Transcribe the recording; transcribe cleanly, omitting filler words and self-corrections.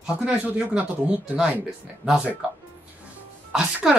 白内障で良くなったと思ってないんですね。なぜか。足から。